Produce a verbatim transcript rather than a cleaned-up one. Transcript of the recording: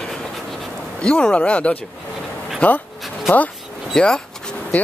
You wanna run around, don't you? Huh? Huh? Yeah?